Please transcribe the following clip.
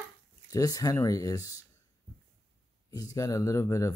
This Henry is, he's got a little bit of